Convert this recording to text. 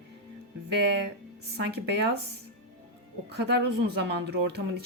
Ve sanki beyaz o kadar uzun zamandır ortamın